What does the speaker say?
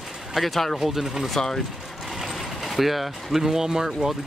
I get tired of holding it from the side. But yeah, leaving Walmart with all the